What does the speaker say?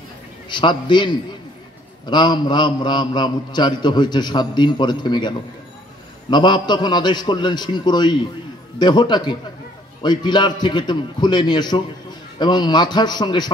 7 দিন রাম রাম রাম রাম উচ্চারিত হয়েছে, 7 দিন পরে থেমে গেল। নবাব তখন আদেশ করলেন, সিংকুর ওই দেহটাকে ওই পিলার থেকে তুমি খুলে নিয়ে এসো এবং মাথার সঙ্গে।